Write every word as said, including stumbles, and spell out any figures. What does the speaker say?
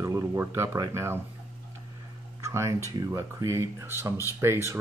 A little worked up right now, trying to uh, create some space.